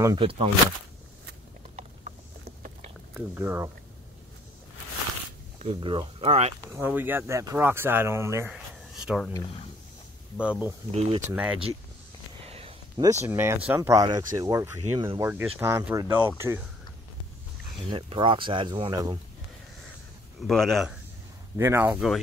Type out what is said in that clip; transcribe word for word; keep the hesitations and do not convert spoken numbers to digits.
Let me put the phone down. Good girl. Good girl. All right. Well, we got that peroxide on there. Starting to bubble, do its magic. Listen, man, some products that work for humans work just fine for a dog, too. And that peroxide's one of them. But, uh, then I'll go ahead.